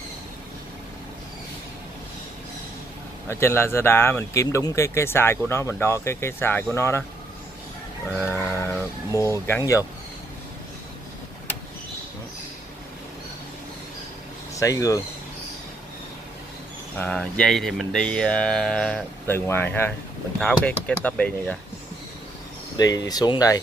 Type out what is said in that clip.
Ở trên Lazada mình kiếm đúng cái size của nó, mình đo cái size của nó đó, mua gắn vô. Sấy gương. Dây thì mình đi từ ngoài ha, mình tháo cái tắp bi này ra, đi xuống đây.